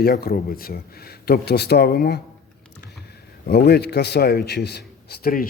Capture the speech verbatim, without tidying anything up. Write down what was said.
Як робиться. Тобто ставимо, ледь касаючись стрічки.